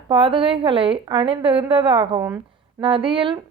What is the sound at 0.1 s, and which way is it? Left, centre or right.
Speech, centre.